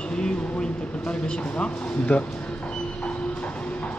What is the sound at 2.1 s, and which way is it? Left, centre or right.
Speech, left.